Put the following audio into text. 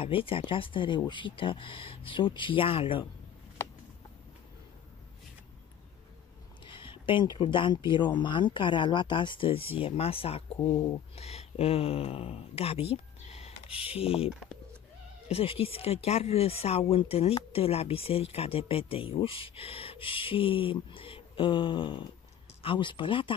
Aveți această reușită socială. Pentru Dan Piroman, care a luat astăzi masa cu Gabi, și să știți că chiar s-au întâlnit la biserica de pe Teiuș și au spălat.